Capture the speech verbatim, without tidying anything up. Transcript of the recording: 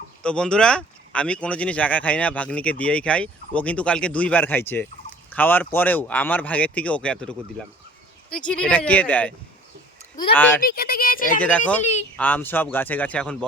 তো বন্ধুরা, আমি কোনো জিনিস একা খাই না, ভাগ্নিকে দিয়েই খাই। ও কিন্তু কালকে দুইবার খাইছে, খাওয়ার পরেও আমার ভাগের থেকে ওকে এতটুকু দিলাম। এটা কে দেয়? আর এই যে দেখো, আম সব গাছে গাছে এখন।